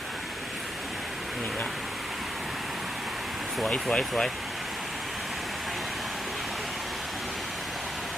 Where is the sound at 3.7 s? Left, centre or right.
Centre.